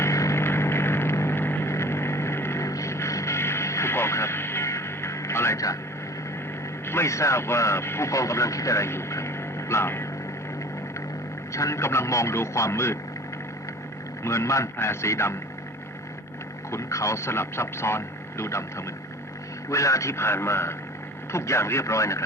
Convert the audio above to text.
ผู้กองครับ อะไรจ๊ะ ไม่ทราบว่าผู้กองกำลังคิดอะไรอยู่ครับ เปล่า ฉันกำลังมองดูความมืด เหมือนม่านแพรสีดำ ขุนเขาสลับซับซ้อนดูดำทะมึน เวลาที่ผ่านมาทุกอย่างเรียบร้อยนะครับ